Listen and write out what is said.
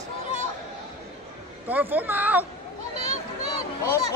Go full mount. Full mount, come on.